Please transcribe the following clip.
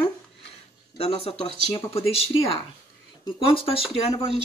Da nossa tortinha pra poder esfriar. Enquanto tá esfriando, a gente